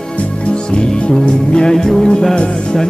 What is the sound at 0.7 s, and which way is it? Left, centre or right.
Music, left.